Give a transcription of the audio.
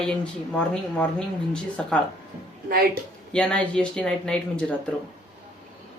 NG morning, morning म्हणजे सकाळ. Night. NIGHT night, night म्हणजे रात्र.